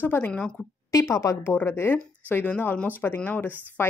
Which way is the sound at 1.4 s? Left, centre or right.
Left.